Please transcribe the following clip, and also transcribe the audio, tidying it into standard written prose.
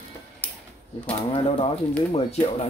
Thì khoảng đâu đó trên dưới 10 triệu là.